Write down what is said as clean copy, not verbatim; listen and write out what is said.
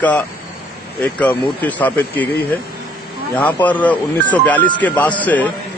का एक मूर्ति स्थापित की गई है। यहाँ पर 1942 के बाद से।